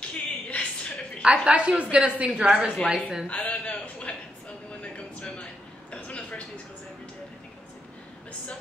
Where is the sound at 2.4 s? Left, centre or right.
Centre.